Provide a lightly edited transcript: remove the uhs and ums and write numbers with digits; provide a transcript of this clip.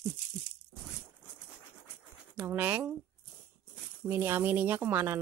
Nong Neng, mini amininya kemana?